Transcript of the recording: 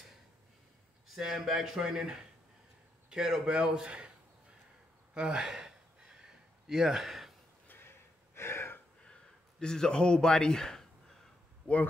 Sandbag training, kettlebells. Yeah. This is a whole body workout.